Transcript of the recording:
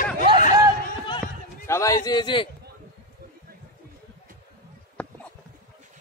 शाबाश, easy easy.